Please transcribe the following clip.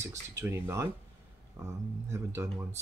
6 to 29. Haven't done one.